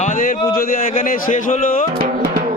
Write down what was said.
আমাদের পুজো দেওয়া এখানে শেষ হলো।